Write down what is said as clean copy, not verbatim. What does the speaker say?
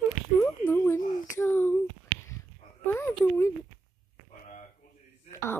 Through the window, by the window.